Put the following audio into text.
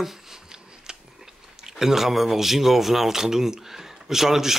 En dan gaan we wel zien wat we vanavond gaan doen. Waarschijnlijk dus.